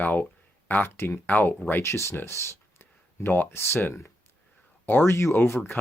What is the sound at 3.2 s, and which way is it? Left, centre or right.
Speech, left.